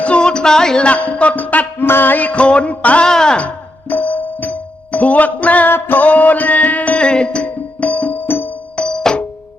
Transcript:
สู้ตายลักต้นตัดไม้โค่นป่า พวกหน้าทน